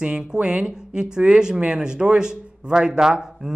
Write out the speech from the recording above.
5n, e 3 menos 2 vai dar